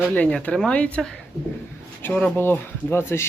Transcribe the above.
Давлення тримається. Вчора було 26.